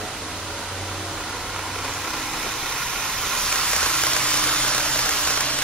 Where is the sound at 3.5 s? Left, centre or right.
Left.